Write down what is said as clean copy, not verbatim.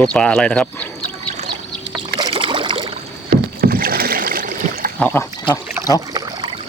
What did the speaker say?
ปลาอะไรนะครับ เอาเอาเอาเอา